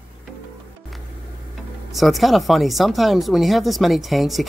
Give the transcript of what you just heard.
So it's kind of funny. Sometimes when you have this many tanks, you